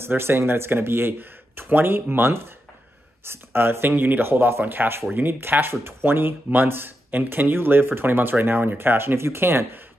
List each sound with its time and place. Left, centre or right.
0.0 s speech: right